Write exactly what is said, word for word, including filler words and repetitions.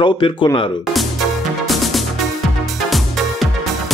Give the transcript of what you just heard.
పేర్కొన్నారు.